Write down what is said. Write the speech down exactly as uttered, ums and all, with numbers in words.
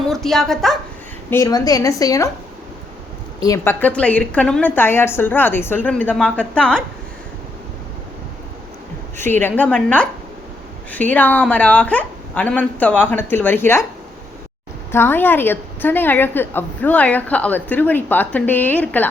மூர்த்தியாகத்தான் நீர் வந்து என்ன செய்யணும், என் பக்கத்தில் இருக்கணும்னு தாயார் சொல்கிறா. அதை சொல்கிற விதமாகத்தான் ஸ்ரீரங்கமன்னார் ஸ்ரீராமராக அனுமந்த வாகனத்தில் வருகிறார். தாயார் எத்தனை அழகு, அவ்வளோ அழகாக அவர் திருவடி பார்த்துட்டே இருக்கலாம்.